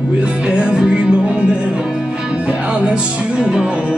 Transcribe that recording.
With every moment, now that you are.